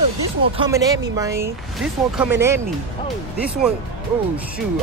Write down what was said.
This one coming at me, man. This one coming at me. Oh. This one, oh shoot.